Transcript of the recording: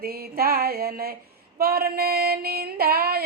થાય નહીં. પરને નિંદા.